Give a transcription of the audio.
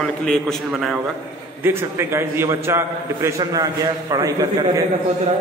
के लिए क्वेश्चन बनाया होगा। देख सकते हैं गाइस, ये बच्चा डिप्रेशन में आ गया है पढ़ाई कर करके।